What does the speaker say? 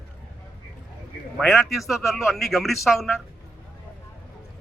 Minority సోదరులు అన్నీ గమనిస్తూ ఉన్నారు.